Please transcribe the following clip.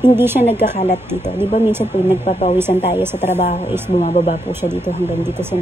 Hindi siya nagkakalat dito. Di ba minsan po nagpapawisan tayo sa trabaho is bumababa po siya dito hanggang dito sa